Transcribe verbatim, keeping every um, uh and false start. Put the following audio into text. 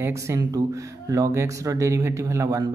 X into log ଏକ୍ସର derivative ହେଲା one.